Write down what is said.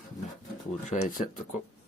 Получається тако.